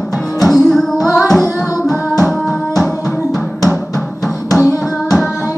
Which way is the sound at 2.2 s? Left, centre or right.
Centre.